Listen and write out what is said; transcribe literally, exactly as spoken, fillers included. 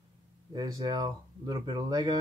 There's our little bit of Lego.